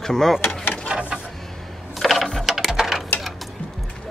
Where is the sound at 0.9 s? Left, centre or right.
Right.